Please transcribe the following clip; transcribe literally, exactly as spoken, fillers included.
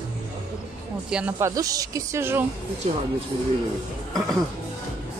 Вот я на подушечке сижу.